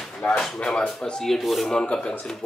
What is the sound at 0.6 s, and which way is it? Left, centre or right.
Speech, centre.